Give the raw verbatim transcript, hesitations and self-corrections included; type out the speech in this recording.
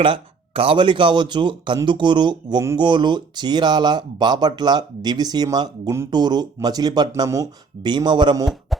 ఇక్కడ కావలి కావచ్చు, కందుకూరు, ఒంగోలు, చీరాల, బాపట్ల, దివిసీమ, గుంటూరు, మచిలీపట్నము, భీమవరము.